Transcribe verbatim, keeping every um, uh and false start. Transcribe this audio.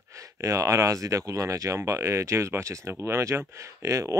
E, arazide kullanacağım, e, ceviz bahçesinde kullanacağım. E,